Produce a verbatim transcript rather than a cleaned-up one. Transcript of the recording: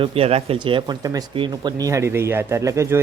રૂપિયા રાખેલ છે, એ પણ તમે સ્ક્રીન ઉપર નિહાળી રહ્યા હતા, એટલે કે જોઈ.